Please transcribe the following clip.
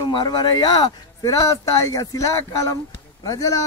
మరువరయ్యా, చిరస్థాయిగా శిలాకాలం ప్రజల.